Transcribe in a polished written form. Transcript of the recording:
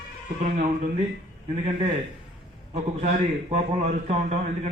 శుభ్రంగా ఉంటుంది. ఎందుకంటే ఒక్కొక్కసారి కోపంలో అరుస్తూ ఉంటాం. ఎందుకంటే.